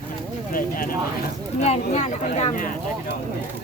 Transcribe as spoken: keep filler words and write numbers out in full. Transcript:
ได้ญาติ เนี่ยเนี่ยไอ้ดำ ได้พี่น้อง.